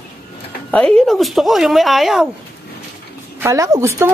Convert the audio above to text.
Ay, yun ang gusto ko, yung may ayaw. Kala ko gusto mo.